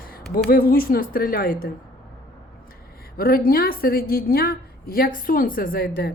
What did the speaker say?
Бо ви влучно стріляєте. Родня серед дня, як сонце зайде.